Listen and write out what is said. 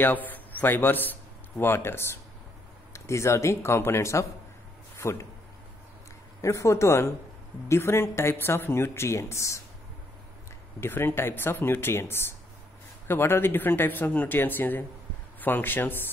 Fibers, waters. These are the components of food. And fourth one, different types of nutrients. Different types of nutrients. Okay, what are the different types of nutrients in the functions?